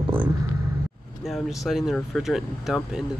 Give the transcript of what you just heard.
Now I'm just letting the refrigerant dump into